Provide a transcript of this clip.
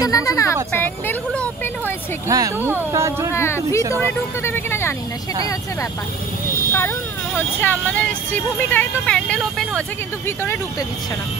না না না, প্যান্ডেলগুলো ওপেন হয়েছে, কিন্তু ভিতরে ঢুকতে দেবে কিনা জানি না, সেটাই হচ্ছে ব্যাপার। কারণ হচ্ছে আমাদের শ্রীভূমিটায় তো প্যান্ডেল ওপেন হয়েছে, কিন্তু ভিতরে ঢুকতে দিচ্ছে না।